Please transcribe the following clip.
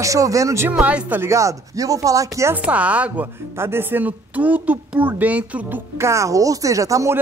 Chovendo demais, tá ligado? E eu vou falar que essa água tá descendo tudo por dentro do carro. Ou seja, tá molhando.